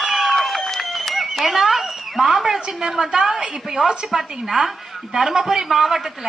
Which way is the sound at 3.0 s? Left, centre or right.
Right.